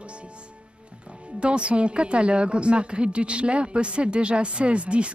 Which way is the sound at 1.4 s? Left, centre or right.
Right.